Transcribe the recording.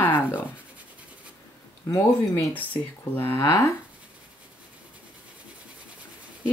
Ó. Movimento circular. E